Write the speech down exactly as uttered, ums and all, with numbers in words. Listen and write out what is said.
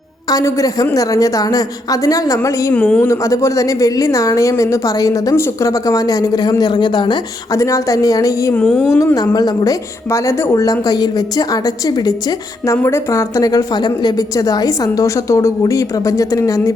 അനുഗ്രഹം നിറഞ്ഞതാണ്. അതിനാൽ നമ്മൾ ഈ മൂന്നും, അതുപോലെ തന്നെ വെള്ളി നാണയം എന്ന് പറയുന്നതും ശുക്രഭഗവാന്റെ അനുഗ്രഹം നിറഞ്ഞതാണ്. അതിനാൽ തന്നെയാണ് ഈ മൂന്നും നമ്മൾ നമ്മുടെ വലത് ഉള്ളം കയ്യിൽ വെച്ച് അടച്ചു പിടിച്ച് നമ്മുടെ പ്രാർത്ഥനകൾ ഫലം ലഭിച്ചതായി സന്തോഷത്തോടു കൂടി ഈ പ്രപഞ്ചത്തിന് നന്ദി.